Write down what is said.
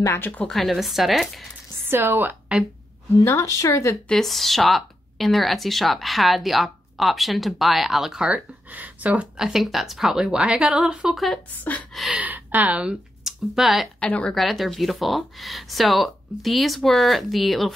Magical kind of aesthetic. So I'm not sure that this shop in their Etsy shop had the option to buy a la carte. So I think that's probably why I got a lot of full kits. But I don't regret it. They're beautiful. So these were the little